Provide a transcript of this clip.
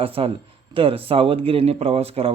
असाल तर सावधगिरीने प्रवास करावा.